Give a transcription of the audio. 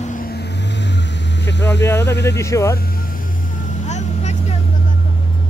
İki kral bir arada, bir de dişi var. Abi kaç kangallar?